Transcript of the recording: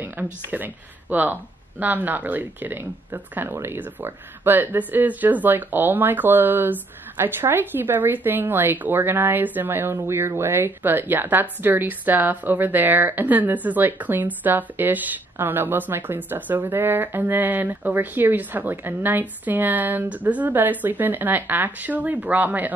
I'm just kidding. Well, no, I'm not really kidding. That's kind of what I use it for. But this is just like all my clothes. I try to keep everything like organized in my own weird way. But yeah, that's dirty stuff over there. And then this is like clean stuff-ish. I don't know, most of my clean stuff's over there. And then over here we just have like a nightstand. This is a bed I sleep in, and I actually brought my